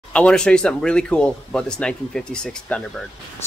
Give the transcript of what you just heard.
I want to show you something really cool about this 1956 Thunderbird.